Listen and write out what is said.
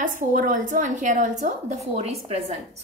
As 4 also, and here also the 4 is present.